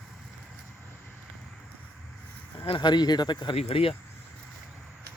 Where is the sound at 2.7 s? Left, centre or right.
Left.